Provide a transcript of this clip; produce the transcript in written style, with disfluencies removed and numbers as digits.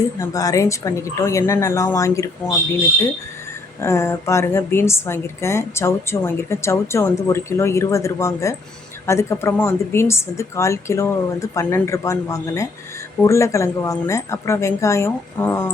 நம்ம அரேஞ்ச் பண்ணிக்கிட்டோம். என்னென்னலாம் வாங்கியிருக்கோம் அப்படின்னுட்டு பாருங்கள். பீன்ஸ் வாங்கியிருக்கேன், சவுச்சோ வாங்கியிருக்கேன். சவுச்சோ வந்து ஒரு கிலோ 20 ரூபாங்க. அதுக்கப்புறமா வந்து பீன்ஸ் வந்து 1/4 கிலோ வந்து 12 ரூபான்னு வாங்கினேன். உருளைக்கிழங்கு வாங்கினேன். அப்புறம் வெங்காயம்.